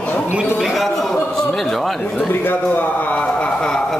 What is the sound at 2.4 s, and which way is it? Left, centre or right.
Speech, left.